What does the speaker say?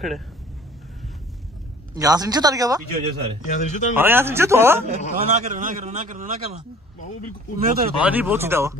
खड़े। यहाँ से नीचे उतार गया। पीछे हो जाओ सारे। यहाँ से नीचे उतार। हाँ, यहाँ से नीचे तो। हाँ, ना करना, ना करना, ना करना, ना करना। मैं उधर। हाँ, नहीं, बहुत सीधा हुआ।